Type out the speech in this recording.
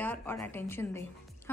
और अटेंशन दें।